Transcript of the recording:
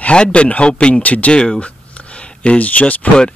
Had been hoping to do is just put